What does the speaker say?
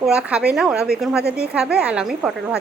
ওরা খাবে না, ওরা বেগুন ভাজা দিয়ে খাবে, আর আমি পটল ভাজা।